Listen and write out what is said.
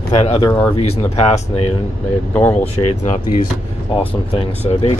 I've had other RVs in the past and they had normal shades, not these awesome things. So